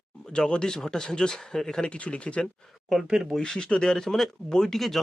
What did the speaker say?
জগদীশ ভট্টাচার্য এখানে কিছু লিখেছেন, গল্পের বৈশিষ্ট্য দেওয়া রয়েছে, মানে বইটিকে।